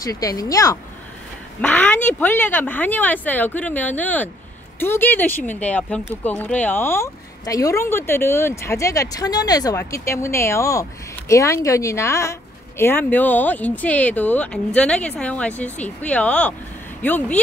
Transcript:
때는요, 많이 벌레가 많이 왔어요. 그러면은 2개 넣으시면 돼요. 병뚜껑으로요. 자, 요런 것들은 자재가 천연에서 왔기 때문에요. 애완견이나 애완묘 인체에도 안전하게 사용하실 수 있고요. 요